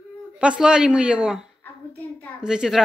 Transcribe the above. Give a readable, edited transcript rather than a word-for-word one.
Послали мы его за тетрадью.